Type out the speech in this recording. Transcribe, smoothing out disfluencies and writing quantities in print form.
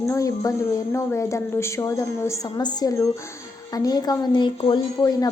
ఎన్నో ఇబ్బందులు, ఎన్నో వేదనలు, శోధనలు, సమస్యలు, అనేక మంది కోల్పోయిన.